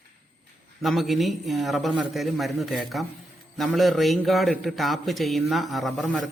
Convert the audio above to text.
നമുക്കിനി റബ്ബർ മരത്തേൽ മരുന്ന് തേക്കാം. നമ്മൾ റെയിൻ ഗാർഡ് ഇട്ട് ടാപ്പ് ചെയ്യുന്ന റബ്ബർ.